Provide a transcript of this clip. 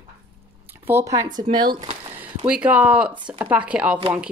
4 pints of milk. We got a packet of Wonky.